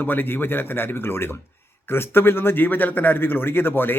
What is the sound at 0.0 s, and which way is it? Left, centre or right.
A man's voice, left.